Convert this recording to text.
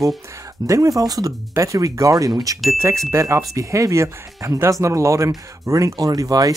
Then we have also the Battery Guardian, which detects bad apps behavior and does not allow them running on a device.